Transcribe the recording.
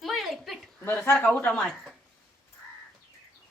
मळलंय पीठ. बरं, सारखा उठा माय.